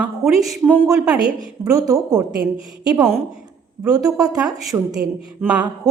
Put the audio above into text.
হরিশ মঙ্গলবারের ব্রত করতেন এবং ব্রতকথা শুনতেন। মা।